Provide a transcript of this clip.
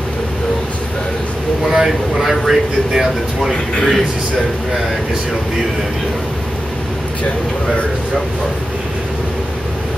The barrel's as bad as. Well, when I raked it down to 20 degrees, he said, I guess you don't need it anymore. Okay. Better than jump part.